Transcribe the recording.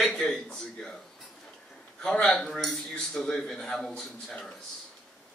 Decades ago, Conrad and Ruth used to live in Hamilton Terrace.